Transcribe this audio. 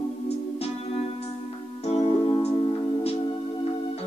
(no speech)